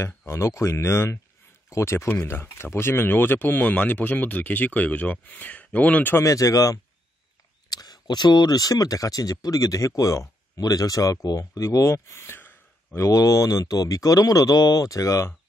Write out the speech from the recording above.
넣고 있는 그 제품입니다. 자, 보시면 요 제품은 많이 보신 분들 계실 거예요. 그죠? 요거는 처음에 제가 고추를 심을 때 같이 이제 뿌리기도 했고요. 물에 적셔갖고. 그리고 요거는 또 밑거름으로도 제가